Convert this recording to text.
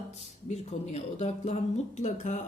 Bir konuya odaklan, mutlaka.